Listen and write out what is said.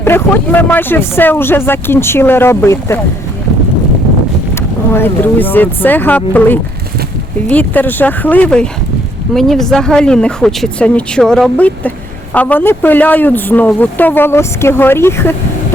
Приходь, ми майже все вже закінчили робити. Ой, друзі, це гаплик. Вітер жахливий, мені взагалі не хочеться нічого робити, а вони пиляють знову то волоські горіхи,